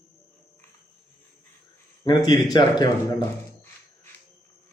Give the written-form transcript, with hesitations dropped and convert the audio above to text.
ഇങ്ങനെ തിരിച്ചിറക്കിയാൽ മതി. കണ്ടോ?